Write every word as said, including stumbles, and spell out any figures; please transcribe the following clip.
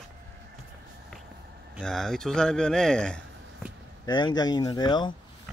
야, 여기 조산해변에 야영장이 있는데요.